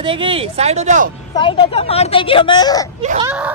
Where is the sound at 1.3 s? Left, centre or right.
Centre.